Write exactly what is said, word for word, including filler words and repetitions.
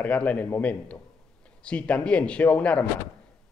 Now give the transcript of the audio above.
Cargarla en el momento. Si también lleva un arma.